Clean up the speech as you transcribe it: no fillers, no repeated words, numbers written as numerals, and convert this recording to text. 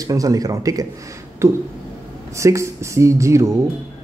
Expansion लिख रहा हूँ, ठीक है। तो 6C0।